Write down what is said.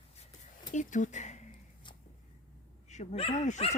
І тут. Щоб ми знали, що це.